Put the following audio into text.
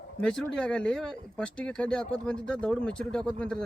Maturity ಆಗಲ್ಲಿ ಫಸ್ಟಿಗೆ ಕಡ್ಡಿ ಹಾಕೋತ ಬಂದಿದ್ದ, ದೌಡ್ ಮೆಚುರಿಟಿ ಹಾಕೋತ ಬಂದಿರ್ತದೆ.